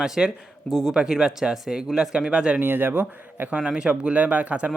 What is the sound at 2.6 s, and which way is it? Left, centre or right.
Speech, right.